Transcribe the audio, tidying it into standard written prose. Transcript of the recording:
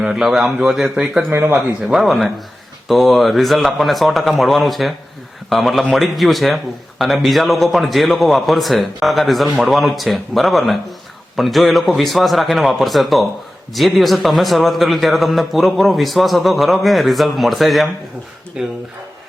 એટલે હવે આમ જોવા જઈએ તો એક જ મહિનો બાકી છે, બરાબર ને? તો રિઝલ્ટ આપણને 100% મળવાનું છે, મતલબ મળી જ ગયું છે. અને બીજા લોકો પણ જે લોકો વાપરશે, ટકા રિઝલ્ટ મળવાનું જ છે, બરાબર ને? પણ જો એ લોકો વિશ્વાસ રાખીને વાપરશે તો. જે દિવસે તમે શરૂઆત કરેલી ત્યારે તમને પૂરેપૂરો વિશ્વાસ હતો ખરો કે રિઝલ્ટ મળશે જ એમ? એવું.